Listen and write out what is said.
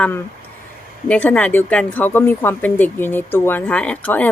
ำในขณะเดียวกันเขาก็มีความเป็นเด็กอยู่ในตัวนะคะเขาแอบ